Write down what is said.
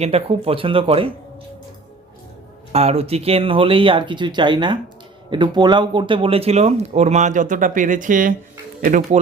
চিকেনটা খুব পছন্দ করে, আর ও চিকেন হলেই আর কিছু চাই না। একটু পোলাও করতে বলেছিল, ওর মা যতটা পেরেছে একটু।